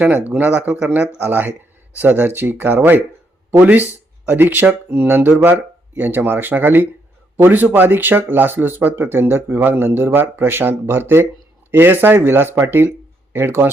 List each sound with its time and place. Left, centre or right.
0.0 s speech: right